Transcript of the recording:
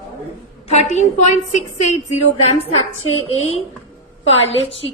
13.680 grams থাকছে এই পার্লের।